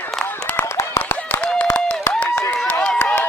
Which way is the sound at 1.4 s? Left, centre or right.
Centre.